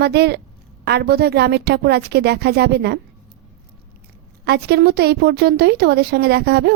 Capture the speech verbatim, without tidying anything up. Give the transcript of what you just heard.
আমাদের আর বোধহয় গ্রামের ঠাকুর আজকে দেখা যাবে না। আজকের মতো এই পর্যন্তই, তোমাদের সঙ্গে দেখা হবে।